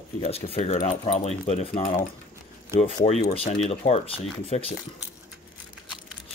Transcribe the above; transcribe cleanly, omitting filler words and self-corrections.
You guys can figure it out probably, but if not, I'll do it for you or send you the part so you can fix it.